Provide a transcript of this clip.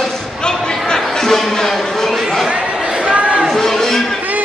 From Fort Lee.